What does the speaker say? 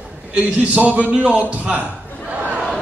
Et ils sont venus en train.